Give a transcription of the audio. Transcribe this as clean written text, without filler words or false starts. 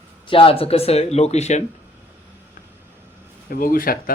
चहाचं कसं आहे लोकेशन हे बघू शकता.